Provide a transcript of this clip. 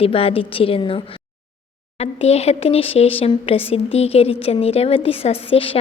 പ്രതിപാദിച്ചിരുന്നു. അദ്ദേഹത്തിന് ശേഷം പ്രസിദ്ധീകരിച്ച നിരവധി.